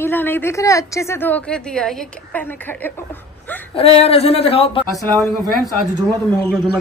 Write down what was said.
नीला नहीं दिख रहा है, अच्छे से धो के दिया। ये क्या पहने खड़े हो? अरे यार ऐसे ना दिखाओ। अस्सलाम वालेकुम फ्रेंड्स, आज जुम्मा तो मैं हो गया जुम्मा।